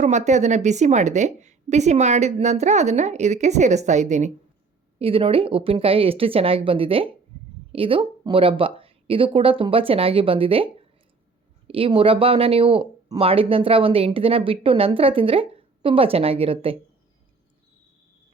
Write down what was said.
ಮತ್ತೆ ಅದನ್ನು ಬಿಸಿ ಮಾಡಿದೆ. ಬಿಸಿ ಮಾಡಿದ ನಂತರ ಅದನ್ನು ಇದಕ್ಕೆ ಸೇರಿಸ್ತಾ ಇದ್ದೀನಿ. ಇದು ನೋಡಿ, ಉಪ್ಪಿನಕಾಯಿ ಎಷ್ಟು ಚೆನ್ನಾಗಿ ಬಂದಿದೆ. ಇದು ಮುರಬ್ಬ, ಇದು ಕೂಡ ತುಂಬ ಚೆನ್ನಾಗಿ ಬಂದಿದೆ. ಈ ಮುರಬ್ಬವನ್ನು ನೀವು ಮಾಡಿದ ನಂತರ ಒಂದು 8 ದಿನ ಬಿಟ್ಟು ನಂತರ ತಿಂದರೆ ತುಂಬ ಚೆನ್ನಾಗಿರುತ್ತೆ.